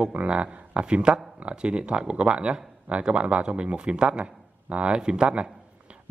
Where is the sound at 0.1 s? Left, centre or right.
Right.